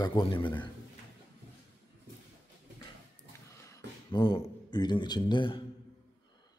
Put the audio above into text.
Законный mine. Ну, úydiń ishinde.